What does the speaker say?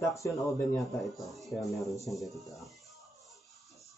Induction oven yata ito. Kaya meron siyang ganito.